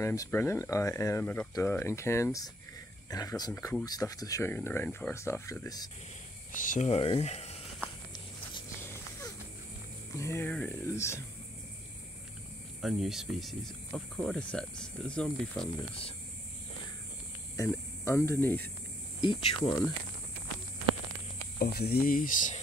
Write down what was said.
My name's Brendan, I am a doctor in Cairns, and I've got some cool stuff to show you in the rainforest after this. So, here is a new species of cordyceps, the zombie fungus. And underneath each one of these